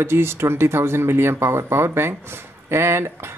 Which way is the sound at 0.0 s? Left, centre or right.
Right.